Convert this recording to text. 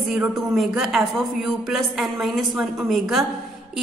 0 to omega f of u plus n minus 1 omega.